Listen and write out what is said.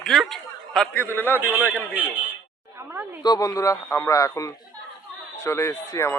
Gift হাত থেকে তুলে নাও, দিয়ে বলো এখানে দিয়ে যাবো। তো বন্ধুরা, আমরা এখন চলে এসেছি।